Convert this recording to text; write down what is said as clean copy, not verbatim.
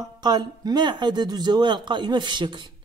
قال ما عدد الزوايا القائمة في الشكل؟